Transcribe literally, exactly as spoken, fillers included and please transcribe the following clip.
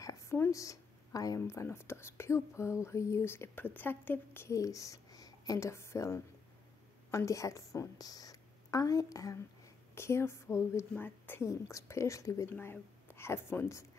Headphones. I am one of those people who use a protective case and a film on the headphones. I am careful with my things, especially with my headphones.